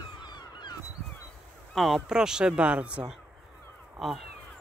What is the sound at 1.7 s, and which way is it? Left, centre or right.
Speech, centre.